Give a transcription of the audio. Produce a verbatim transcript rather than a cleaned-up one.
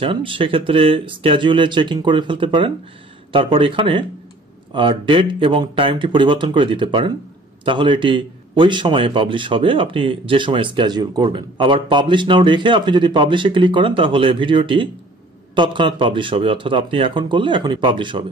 চান সেক্ষেত্রে স্ক্যাজুয়ালে চেকিং করে ফেলতে পারেন। তারপর এখানে ডেট এবং টাইমটি পরিবর্তন করে দিতে পারেন, তাহলে এটি ওই সময়ে পাবলিশ হবে আপনি যে সময় স্ক্যাজুয়াল করবেন। আবার পাবলিশ নাও রেখে আপনি যদি পাবলিশে ক্লিক করেন তাহলে ভিডিওটি তৎক্ষণাৎ পাবলিশ হবে, অর্থাৎ আপনি এখন করলে এখনই পাবলিশ হবে।